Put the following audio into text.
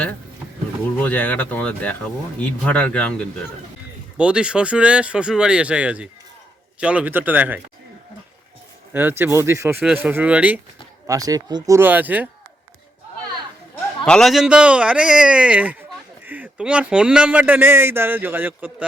ঘুরবো জায়গাটা, তোমাদের দেখাবো। ইটভাটার গ্রাম কিন্তু এটা। বৌদি শ্বশুরের শ্বশুর বাড়ি এসে গেছি, চলো ভিতরটা দেখাই। এটা হচ্ছে বৌদি শ্বশুরের শ্বশুর বাড়ি, পাশে পুকুরও আছে। ভালো আছেন তো? আরে তোমার ফোন নাম্বারটা নেই, তাহলে যোগাযোগ করতে।